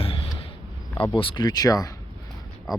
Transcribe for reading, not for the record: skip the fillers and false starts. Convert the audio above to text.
Або з ключа.